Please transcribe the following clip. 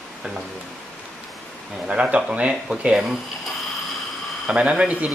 เป็นลำเลียง นี่แล้วก็จบตรงนี้หัวเข็ม สมัยนั้นไม่มีซี